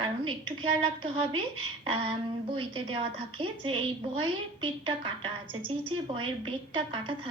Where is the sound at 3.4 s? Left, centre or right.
Right.